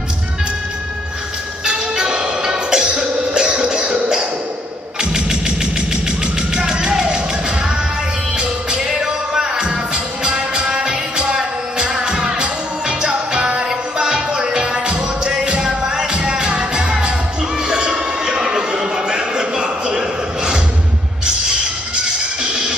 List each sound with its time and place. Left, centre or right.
1.7 s music: centre
6.5 s music: centre
8.4 s music: centre
16.1 s music: right
17.6 s a sound: right
22.4 s music: right